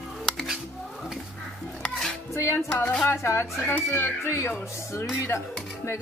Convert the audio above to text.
这样炒的话，小孩吃饭是最有食欲的。每个。